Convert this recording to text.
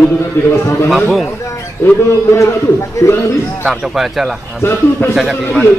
Mabung. Ntar coba aja lah kerjanya gimana.